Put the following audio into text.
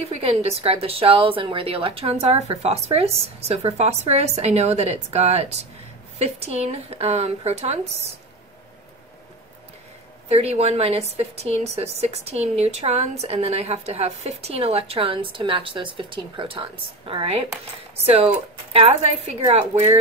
If we can describe the shells and where the electrons are for phosphorus. So for phosphorus, I know that it's got 15 protons, 31 minus 15, so 16 neutrons, and then I have to have 15 electrons to match those 15 protons, all right? So as I figure out where